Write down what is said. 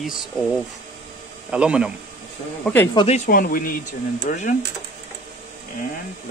Piece of aluminum. Okay, for this one we need an inversion, and